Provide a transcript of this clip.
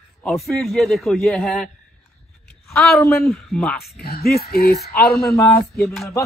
और फिर ये देखो, ये है Iron Man mask, this is Iron Man mask. ये भी मैं बस।